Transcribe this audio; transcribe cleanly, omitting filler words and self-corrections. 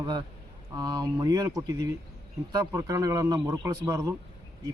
ಮನವಿಯನ್ನು ಕೊಟ್ಟಿದ್ದೀವಿ. ಇಂಥ ಪ್ರಕರಣಗಳನ್ನು ಮರುಕಳಿಸಬಾರ್ದು. ಈ.